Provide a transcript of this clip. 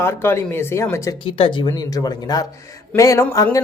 நாற்காலி மேசையை அமைச்சர் கீதா ஜீவன் இன்று வழங்கினார். மேலும்.